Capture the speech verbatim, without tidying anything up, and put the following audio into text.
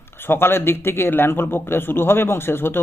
সকালের দিক থেকে ল্যান্ডফল প্রক্রিয়া শুরু হবে এবং শেষ হতে।